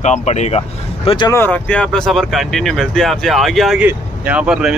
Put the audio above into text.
काम पड़ेगा। तो चलो रखते हैं अपना सफर कंटिन्यू, मिलते हैं आपसे आगे आगे। यहाँ पर।